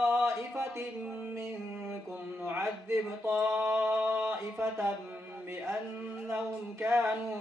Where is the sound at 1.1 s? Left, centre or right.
Centre.